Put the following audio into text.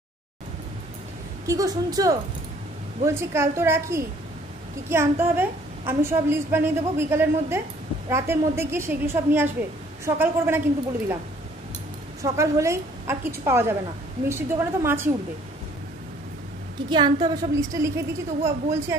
কি গো শুনছো? বলছি কাল তো রাখি, কি কি আনতে হবে আমি সব লিস্ট বানিয়ে দেবো বিকালের মধ্যে, রাতের মধ্যে গিয়ে সেগুলো সব নিয়ে আসবে। সকাল করবে না কিন্তু বলে দিলাম, সকাল হলেই আর কিছু পাওয়া যাবে না, মিষ্টির দোকানে তো মাছি উঠবে। কী কী আনতে হবে সব লিস্টে লিখে দিয়েছি, তবুও বলছি।